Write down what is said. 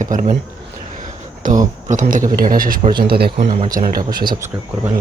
পারবেন। তো প্রথম থেকে ভিডিওটা শেষ পর্যন্ত দেখুন, আমার চ্যানেলটা অবশ্যই সাবস্ক্রাইব করবেন।